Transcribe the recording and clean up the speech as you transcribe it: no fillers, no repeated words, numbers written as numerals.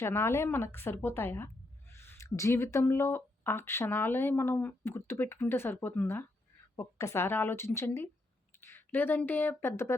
క్షణాలే మనకు సరిపోతాయా? జీవితంలో ఆ క్షణాలే మనం గుర్తుపెట్టుకుంటే సరిపోతుందా? ఒక్కసారి ఆలోచించండి. లేదంటే పెద్ద పెద్ద.